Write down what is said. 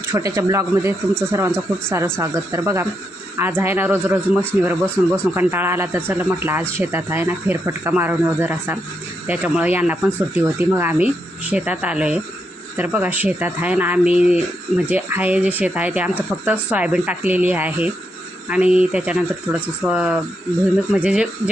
छोट्याच्या ब्लॉगमध्ये तुमचं सर्वांचं खूप सारं स्वागत. तर बघा, आज आहे ना रोज रोज मशनीवर बसून बसून कंटाळा आला, तर चला म्हटलं आज शेतात आहे ना फेरफटका मारून येऊ जरासा. त्याच्यामुळं यांना पण सुट्टी होती, मग आम्ही शेतात आलो आहे. तर बघा, शेतात आहे ना आम्ही म्हणजे आहे जे शेत आहे ते आमचं फक्त सोयाबीन टाकलेली आहे आणि त्याच्यानंतर थोडंसं भुईमुग म्हणजे जे.